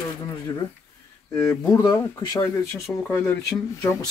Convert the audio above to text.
Gördüğünüz gibi. Burada kış ayları için, soğuk aylar için cam.